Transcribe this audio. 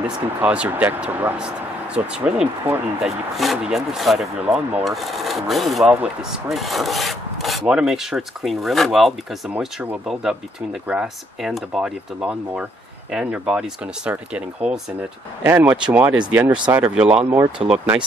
This can cause your deck to rust. So it's really important that you clean the underside of your lawnmower really well with the scraper. You want to make sure it's clean really well because the moisture will build up between the grass and the body of the lawnmower, and your body's going to start getting holes in it. And what you want is the underside of your lawnmower to look nice.